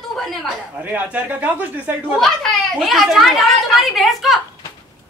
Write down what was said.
तू भरने वाला। अरे आचार का क्या कुछ डिसाइड हुआ था यार। अचार डालो तुम्हारी बहस को।